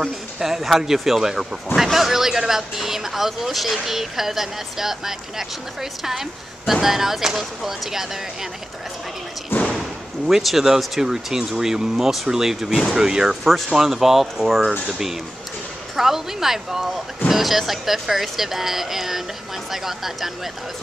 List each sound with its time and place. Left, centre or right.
0.4 s speech: centre
9.5 s slam: left
10.2 s speech: centre